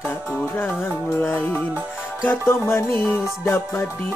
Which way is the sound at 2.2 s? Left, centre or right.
Left.